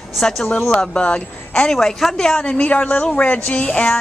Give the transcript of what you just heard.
Such a little love bug. Anyway, come down and meet our little Reggie.